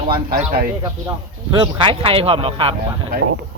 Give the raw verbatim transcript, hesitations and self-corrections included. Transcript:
วันขายไข่ ครับพี่น้อง เพิ่มขายไข่พร้อมบ่ครับ ขาย